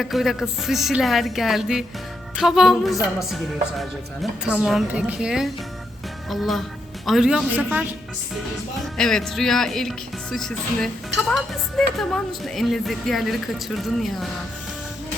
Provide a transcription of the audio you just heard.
Dakika, bir dakika, sushiler geldi. Bunun Tabağımız. kızarması geliyor sadece efendim. Tamam Sıcak olanı. peki. Allah. Ay Rüya bu sefer. Evet, Rüya ilk sushisini. Tabağın üstüne, tabağın üstüne. En lezzetli yerleri kaçırdın ya.